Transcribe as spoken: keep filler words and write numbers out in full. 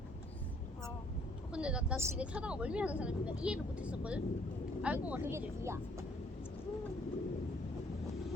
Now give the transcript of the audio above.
어. 근데 나, 난 걔네 차다가 멀미하는 사람이라 이해를 못했었거든? 알 것 같아 이제. 그게 니야.